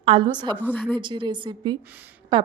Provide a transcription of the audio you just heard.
आलू साबुदाण्याची रेसिपी.